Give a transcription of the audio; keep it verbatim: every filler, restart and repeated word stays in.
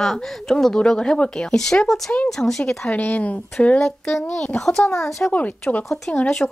좀 더 노력을 해볼게요. 이 실버 체인 장식이 달린 블랙 끈이 허전한 쇄골 위쪽을 커팅을 해주고.